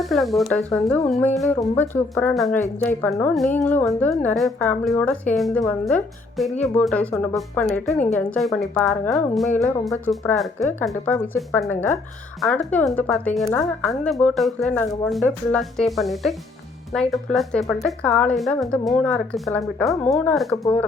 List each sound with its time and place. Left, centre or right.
0.0 s speech: centre